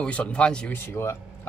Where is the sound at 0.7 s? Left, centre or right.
Left.